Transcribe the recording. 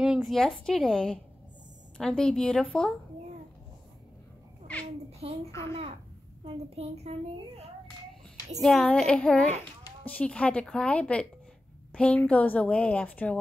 Earrings yesterday. Aren't they beautiful? Yeah. When the pain come out. When the pain comes in. Yeah, it hurt. She had to cry, but pain goes away after a while.